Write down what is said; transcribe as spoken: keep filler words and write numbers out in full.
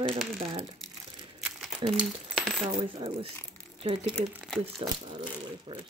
Bit of a bed. And as always, I was trying to get this stuff out of the way first.